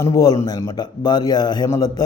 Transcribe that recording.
అనుభవాలు ఉన్నాయన్నమాట. భార్య హేమలత.